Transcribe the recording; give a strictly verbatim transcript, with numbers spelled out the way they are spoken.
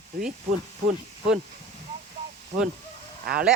เฮ้ยพุ่นพุ่นพุ่น พุ่นเอาแล้ว.